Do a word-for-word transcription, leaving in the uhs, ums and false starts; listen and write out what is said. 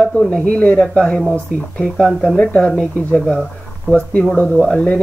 तो नहीं ले रखा है मौसी. ठेका ಅಂತಂದ್ರೆ ठहरने की जगह, ವಸ್ತಿ ಹೂಡೋದು ಅಲ್ಲೇ.